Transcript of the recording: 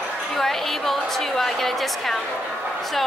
You are able to get a discount. So.